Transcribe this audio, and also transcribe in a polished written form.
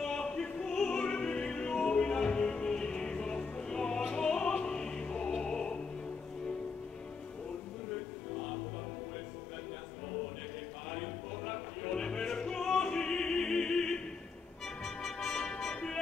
Occhi furbi illumina il viso strano viso. Ombreggiato da quel suo gran nasone che pare un cornacchione per così.